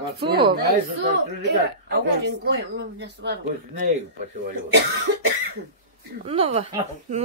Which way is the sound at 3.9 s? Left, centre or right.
Right.